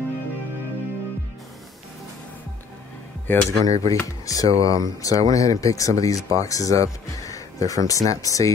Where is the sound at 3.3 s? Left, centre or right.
Left.